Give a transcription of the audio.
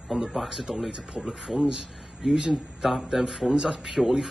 On the backs of donated public funds, using them funds, that's purely